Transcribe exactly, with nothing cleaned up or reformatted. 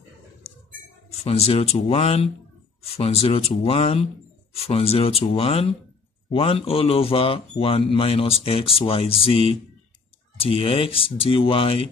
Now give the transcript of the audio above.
From zero to one, from zero to one, from zero to one, one all over one minus x, y, z, dx, dy.